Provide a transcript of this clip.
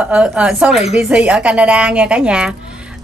Sorry, BC ở Canada nha cả nhà.